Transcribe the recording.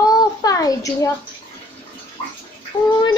Fine, Junior.